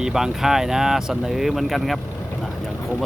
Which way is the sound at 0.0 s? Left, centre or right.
Centre.